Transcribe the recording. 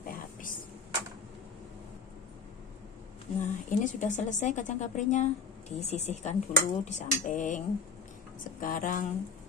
Sampai habis. Nah, ini sudah selesai kacang kaprinya. Disisihkan dulu di samping. Sekarang